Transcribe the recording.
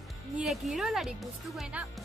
Nire kirolarik gustukoena.